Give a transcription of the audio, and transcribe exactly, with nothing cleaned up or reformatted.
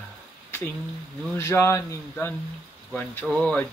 Tling nuja nindan guancho.